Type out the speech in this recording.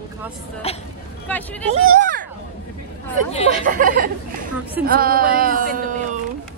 Costa. Guys, should we do 4? Yeah. Brookson's always in the wheel.